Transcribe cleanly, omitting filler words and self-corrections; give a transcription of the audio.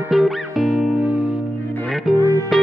(no speech)